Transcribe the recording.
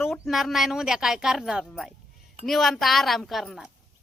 उठणार नाही आणि उद्या काय करणार नाही, निवांत आराम करणार.